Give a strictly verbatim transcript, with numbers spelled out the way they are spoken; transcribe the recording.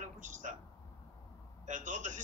Ku jirtaa dooda.